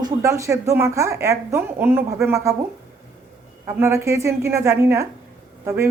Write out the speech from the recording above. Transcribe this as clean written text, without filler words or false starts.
মুসুর ডাল সেদ্ধ মাখা একদম অন্যভাবে মাখাবো। আপনারা খেয়েছেন কি না জানি না, তবে।